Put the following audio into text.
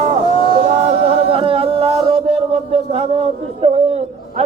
তোমার দরবারে আল্লাহ রোদের মধ্যে ঘামে অতিষ্ঠ হয়ে।